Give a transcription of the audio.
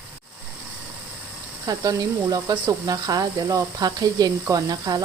ค่ะตอนนี้หมูเราก็สุกนะคะ เดี๋ยวรอพักให้เย็นก่อนนะคะ